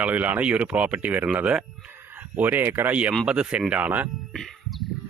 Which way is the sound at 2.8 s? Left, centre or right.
Right.